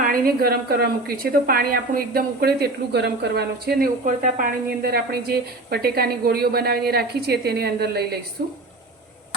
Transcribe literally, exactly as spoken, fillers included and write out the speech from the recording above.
પાણીને ગરમ કરવા મૂક્યું છે, તો પાણી આપણું એકદમ ઉકળે તેટલું ગરમ કરવાનું છે અને ઉકળતા પાણીની અંદર આપણે જે બટેકાની ગોળીઓ બનાવીને રાખી છે તેને અંદર લઈ લઈશું.